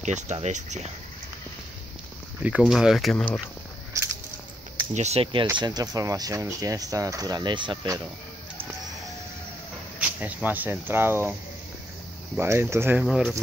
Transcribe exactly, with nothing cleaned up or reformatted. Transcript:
Que esta bestia. ¿Y cómo sabes que es mejor? Yo sé que el centro de formación no tiene esta naturaleza, pero es más centrado. Vaya, entonces es mejor.